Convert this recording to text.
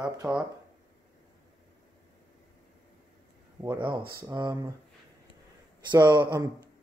Laptop. What else? So I'm